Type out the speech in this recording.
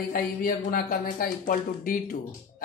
का ये भी गुना करने का equal to D2।